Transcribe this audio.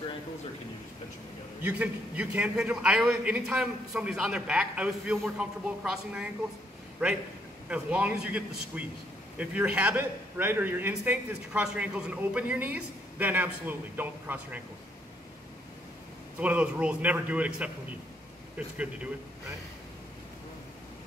Your ankles, or can you just pinch them together? You can pinch them. I always, anytime somebody's on their back, I always feel more comfortable crossing my ankles, right? As long as you get the squeeze. If your habit, right, or your instinct is to cross your ankles and open your knees, then absolutely don't cross your ankles. It's one of those rules, never do it except when it's good to do it, right?